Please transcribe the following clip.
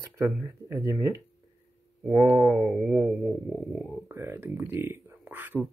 Әдемі, иә? Воу, воу, воу, воу, кәдімгідей күшті.